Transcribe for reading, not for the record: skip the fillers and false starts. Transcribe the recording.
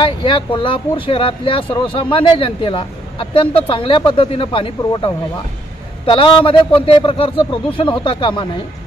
या कोल्हापूर शहरातल्या सर्वसामान्य जनतेला अत्यंत चांगल्या पद्धतीनं पाणी पुरवठा व्हावा, तलावामध्ये कोणत्याही प्रकारचं प्रदूषण होता कामा नये.